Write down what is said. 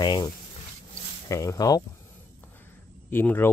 Hàng hốt im ru.